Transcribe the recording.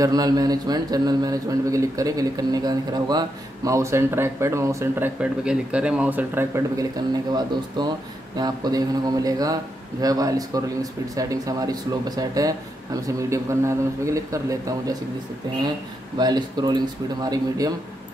General management पे click करें। Click करने का दिख रहा होगा mouse and track pad, mouse and track pad पे क्लिक करें। Mouse and track pad पे क्लिक करने के बाद दोस्तों यहाँ आपको देखने को मिलेगा जो है while scrolling speed settings हमारी स्लो पे सेट है। हम इसे मीडियम करना है तो मैं इस पर क्लिक कर लेता हूँ। जैसे कि देख सकते हैं while scrolling speed हमारी मीडियम।